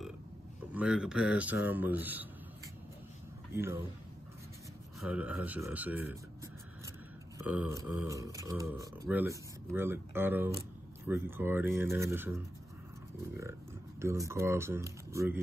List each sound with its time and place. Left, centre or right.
0.7 s speech: centre
3.5 s speech: centre
5.0 s speech: centre
7.3 s speech: centre
14.0 s speech: centre